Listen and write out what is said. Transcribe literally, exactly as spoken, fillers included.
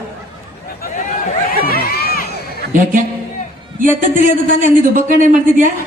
ಯಾಕೆ? ಎತ್ತ ತಿರಿಯೋದು ತಾನೇ ಅಂದಿದ್ದು, ಬಕ್ಕಣೆ ಏನ್ ಮಾಡ್ತಿದ್ಯಾ?